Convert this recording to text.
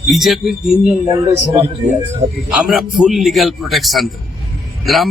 বিজেপির তিনজন মন্ডল সভাপতি আছে, আমরা ফুল লিগ্যাল প্রোটেকশন দেব। গ্রাম।